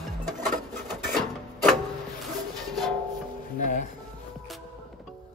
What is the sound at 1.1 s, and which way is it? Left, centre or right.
Printer, centre.